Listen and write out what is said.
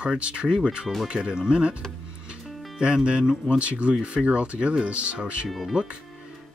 Parts tree, which we'll look at in a minute. And then once you glue your figure all together, this is how she will look.